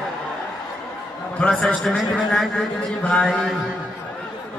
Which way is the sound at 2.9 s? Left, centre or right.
Centre.